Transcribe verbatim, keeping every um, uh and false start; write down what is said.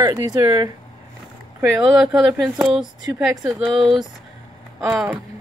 These are Crayola color pencils, two packs of those. Um,